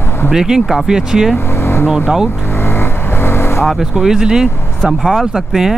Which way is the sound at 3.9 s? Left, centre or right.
Centre.